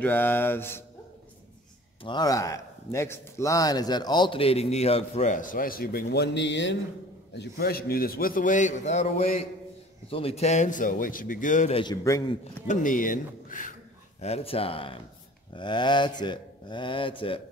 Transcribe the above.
Drives. All right, next line is that alternating knee hug press, right? So you bring one knee in as you press. You can do this with a weight, without a weight. It's only 10, so weight should be good as you bring one knee in at a time. That's it. That's it.